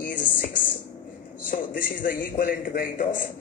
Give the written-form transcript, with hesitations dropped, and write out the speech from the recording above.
Is 6. So this is the equivalent weight of